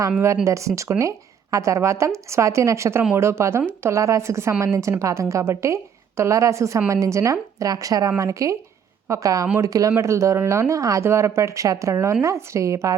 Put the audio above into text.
స్వామివారిని దర్శించుకుని ఆ తర్వాత స్వాతి నక్షత్రం 3వ పాదం తులారాశికి సంబంధించిన పాదం కాబట్టి తులారాశికి సంబంధించిన ద్రాక్షారామానికి ఒక 3 కిలోమీటర్ల దూరంలో ఉన్న ఆదివారపేట క్షేత్రంలో ఉన్న శ్రీ